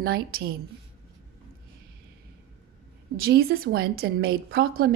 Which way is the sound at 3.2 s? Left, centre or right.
Right.